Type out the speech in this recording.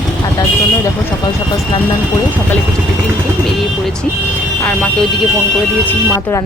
আর তার জন্য দেখো সকাল সকাল স্নান দান করে সকালে কিছু টিফিন খেয়ে বেরিয়ে পড়েছি। আর মাকে ওইদিকে ফোন করে দিয়েছি, মা তো।